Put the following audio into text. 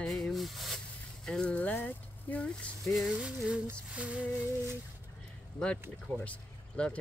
And let your experience pay. But, of course, love to.